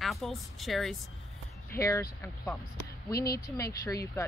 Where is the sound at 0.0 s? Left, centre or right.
Centre.